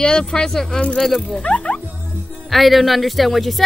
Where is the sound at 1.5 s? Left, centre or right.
Left.